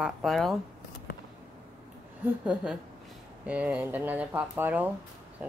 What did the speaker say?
Pop bottle. And another pop bottle. Some